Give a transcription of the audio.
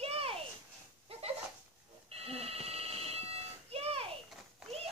Yay! Yay! We